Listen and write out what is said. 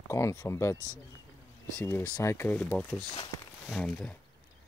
Corn from birds. You see, we recycle the bottles and.